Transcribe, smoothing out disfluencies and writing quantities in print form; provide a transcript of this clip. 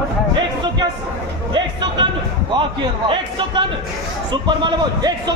181, 191, 191, super माल बोल 100।